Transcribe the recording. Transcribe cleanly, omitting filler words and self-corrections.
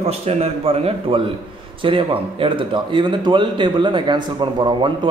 First என்ன இருக்குது பாருங்கள், 12. சரியாப்பா, எடுத்துட்டோம். இது வந்து 12 டேபிளில் நான் கேன்சல் பண்ண போகிறோம். 1.